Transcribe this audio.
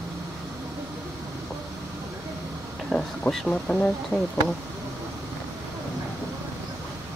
Try to squish them up under the table.